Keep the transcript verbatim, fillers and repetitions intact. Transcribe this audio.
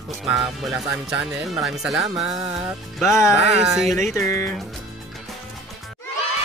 Mula sa aming channel. Maraming salamat. Bye! Bye! See you later!